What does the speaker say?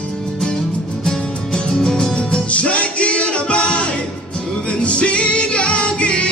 Seid ihr dabei, wenn Sieger gehen?